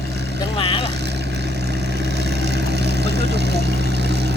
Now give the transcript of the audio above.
จังหมาล่ะ มันอยู่จุก